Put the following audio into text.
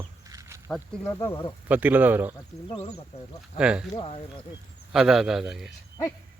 10 kilo தான் வரும். 10 kilo தான் வரும். 10 கிலோ தான் வரும், 10,000 ரூபா. 10 கிலோ 1000 ரூபா. அதான் அதான் அதாங்க.